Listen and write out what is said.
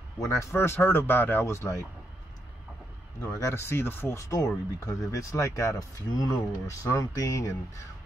When I first heard about it, I was like, no, I gotta see the full story, because if it's like at a funeral or something and